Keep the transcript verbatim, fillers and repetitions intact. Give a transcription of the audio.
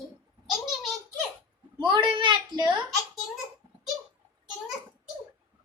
ఎన్ని మెట్లు? మూడు మెట్లు. టింగ్ టింగ్ టింగ్ టింగ్.